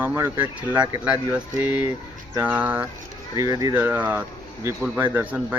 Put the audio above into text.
મળ્યું કે છેલ્લા કેટલા દિવસથી ત્યાં ત્રિવેદી વિપુલભાઈ દર્શનભાઈ.